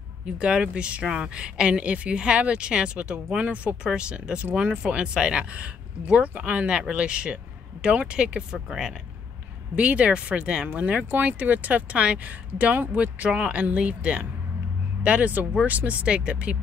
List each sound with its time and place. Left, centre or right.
0.4 s speech: centre